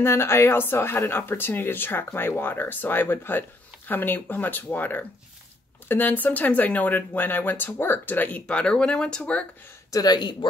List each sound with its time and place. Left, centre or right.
0.0 s speech: left
8.5 s speech: centre
9.9 s speech: left